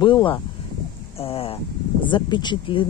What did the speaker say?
Было запечатлено.